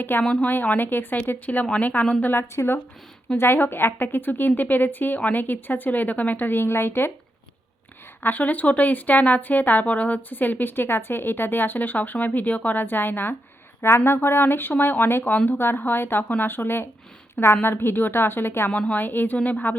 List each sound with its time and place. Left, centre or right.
0.0 s a woman's voice: left
2.3 s a woman's voice: left
8.2 s a woman's voice: left
18.7 s a woman's voice: left
18.9 s a woman's voice: left